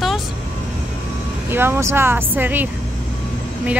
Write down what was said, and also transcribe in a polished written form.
Y vamos a seguir.